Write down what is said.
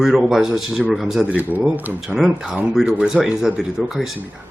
브이로그 봐주셔서 진심으로 감사드리고, 그럼 저는 다음 브이로그에서 인사드리도록 하겠습니다.